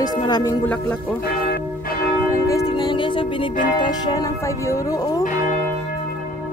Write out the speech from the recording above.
Guys, maraming bulaklak oh. Ayan guys, tingnan nyo guys, oh, binibenta siya ng €5 oh.